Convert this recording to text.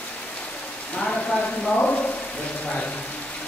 Mana sasi maur, sasi.